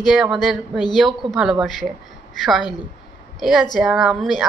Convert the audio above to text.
আমাদের ইয়েও খুব ভালোবাসে, সহেলি, ঠিক আছে। আর আমি।